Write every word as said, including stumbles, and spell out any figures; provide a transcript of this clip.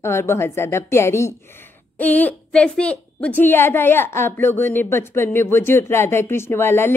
और बहुत ज्यादा प्यारी। ए वैसे मुझे याद आया, आप लोगों ने बचपन में वो जो राधा कृष्ण वाला।